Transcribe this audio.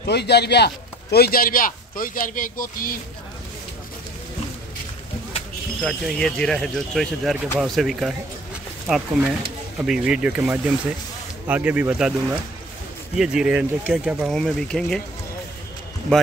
24,000 रुपया, 24,000 रुपया, 24,000 रुपया, 1 2 3। साथियों ये जीरा है जो 24,000 के भाव से बिका है। आपको मैं अभी वीडियो के माध्यम से आगे भी बता दूंगा ये जीरे हैं जो क्या क्या भावों में बिकेंगे।